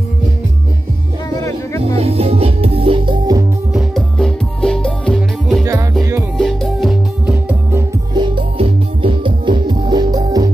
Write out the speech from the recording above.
Dari Puja Audio.